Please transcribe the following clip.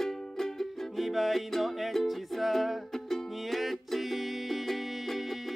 2倍の H さ 2H。